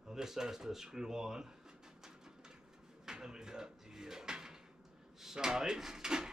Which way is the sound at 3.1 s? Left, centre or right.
Centre.